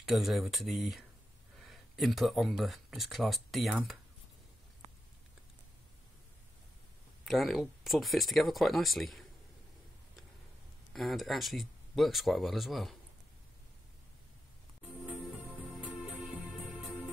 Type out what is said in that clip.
Goes over to the input on this Class D amp, and it all sort of fits together quite nicely, and it actually works quite well as well.